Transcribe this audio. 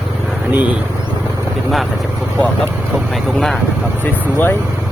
อันนี้ ขึ้นมากก็จะพบปะกับทุ่งไร่ทุ่งนานะครับสวยๆ